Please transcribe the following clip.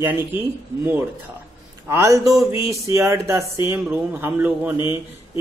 यानी कि मोड़ था। Although we shared the same room, हम लोगों ने